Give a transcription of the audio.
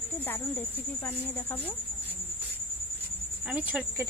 একটি দারুণ রেসিপি বানিয়ে দেখাবো। আমি কেটে।